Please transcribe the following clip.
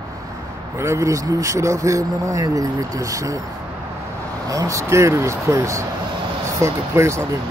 Whatever this new shit up here, man, I ain't really with this shit. I'm scared of this place. This fucking place I've been.